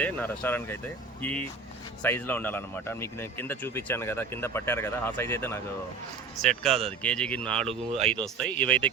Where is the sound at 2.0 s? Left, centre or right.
Centre.